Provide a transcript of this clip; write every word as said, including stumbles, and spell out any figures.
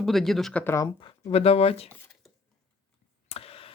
Буде дідушка Трамп видавати.